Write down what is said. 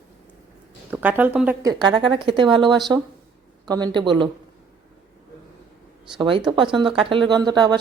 তো কাঁঠাল তোমরা কারা কারা খেতে ভালোবাসো কমেন্টে বলো। সবাই তো পছন্দ, কাঁঠালের গন্ধটা আবার।